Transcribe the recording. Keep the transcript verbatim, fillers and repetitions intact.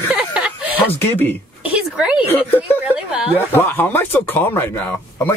How's Gibby? He's great. He's doing really well. Yeah. Wow, how am I so calm right now? I'm like.